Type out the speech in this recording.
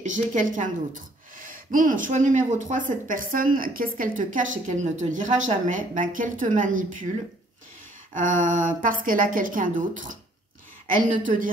J'ai quelqu'un d'autre. Bon, choix numéro 3, cette personne, qu'est-ce qu'elle te cache et qu'elle ne te dira jamais? Ben, qu'elle te manipule parce qu'elle a quelqu'un d'autre. Elle ne te dira